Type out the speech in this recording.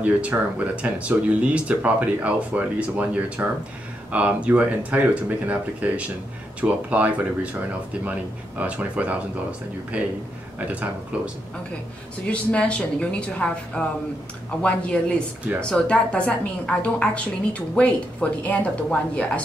Year term with a tenant. So you lease the property out for at least a 1 year term. You are entitled to make an application to apply for the return of the money, $24,000 that you paid at the time of closing. Okay, so you just mentioned you need to have a 1-year lease. Yeah. So that does that mean I don't actually need to wait for the end of the 1 year? As